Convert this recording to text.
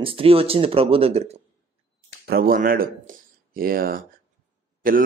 స్త్రీ వచ్చింది ప్రభు దగ్గరికి. ప్రభు అన్నాడు, పిల్లలు.